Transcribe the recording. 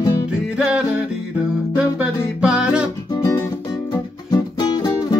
Di da da di da da ba di ba da.